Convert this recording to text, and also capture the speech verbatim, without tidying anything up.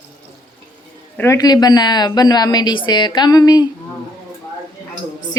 રોટલી બના બનવા માંડી છે કા મમ્મી?